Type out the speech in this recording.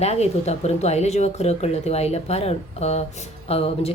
राग येत होता. परंतु आईला जेव्हा खरं कळलं तेव्हा आईला फार म्हणजे.